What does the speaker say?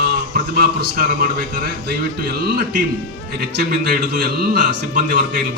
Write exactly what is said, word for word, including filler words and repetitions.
ಪ್ರತಿಭಾ ಪುರಸ್ಕಾರ ಮಾಡಬೇಕಾದ್ರೆ ದಯವಿಟ್ಟು ಎಲ್ಲ team, H M ಇಂದ ಹಿಡಿದು ಎಲ್ಲ ಸಿಬ್ಬಂದಿ ವರ್ಗ ಇಲ್ಲಿ.